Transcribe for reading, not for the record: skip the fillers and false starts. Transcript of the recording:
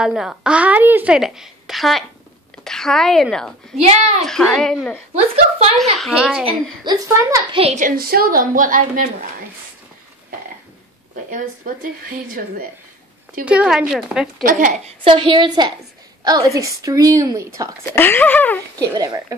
No. How do you say that? Tylenol. Yeah, Tylenol. Let's go find that page and let's find that page and show them what I've memorized. Okay. Wait, it was, what page was it? 250. Okay, so here it says, oh, it's extremely toxic. Okay, whatever.